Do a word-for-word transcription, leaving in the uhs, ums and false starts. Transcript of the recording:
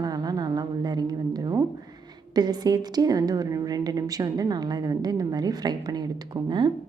நல்லா உள்ளே இறங்கி வந்துடும். இப்போ இதை சேர்த்துட்டு இதை வந்து ஒரு ரெண்டு நிமிஷம் வந்து நல்லா இதை வந்து இந்த மாதிரி ஃப்ரை பண்ணி எடுத்துக்கோங்க.